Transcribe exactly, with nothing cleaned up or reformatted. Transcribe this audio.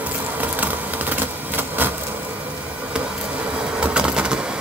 (no speech)